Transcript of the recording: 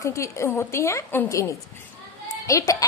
की होती हैं उनके नीचे। इट।